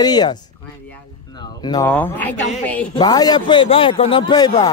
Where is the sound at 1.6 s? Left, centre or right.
Centre.